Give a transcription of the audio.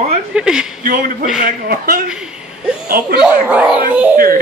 On? Do you want me to put it back on? I'll put it back on. Here.